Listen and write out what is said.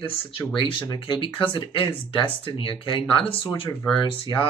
This situation, okay, because it is destiny, okay? Nine of Swords reverse, yeah.